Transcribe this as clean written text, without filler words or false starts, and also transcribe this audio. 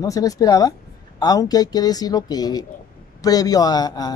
No se le esperaba, aunque hay que decirlo que previo a